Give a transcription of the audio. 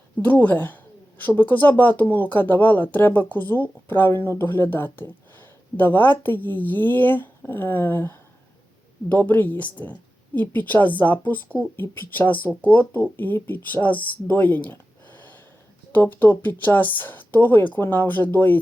Друге, щоб коза багато молока давала, треба козу правильно доглядати. Давати її добре їсти. І під час запуску, і під час окоту, і під час доєння. Тобто під час того, як вона вже доїться.